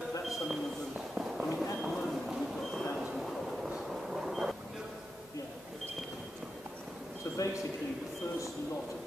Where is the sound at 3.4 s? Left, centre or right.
Centre.